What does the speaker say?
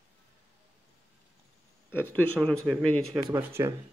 Tu jeszcze możemy sobie wymienić, jak zobaczycie.